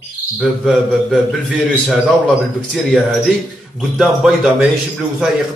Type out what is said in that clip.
بالفيروس هذا ولا بالبكتيريا هذه قدام بيضة ماهيش ملوثة.